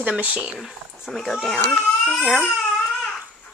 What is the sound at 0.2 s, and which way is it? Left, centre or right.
Speech, right.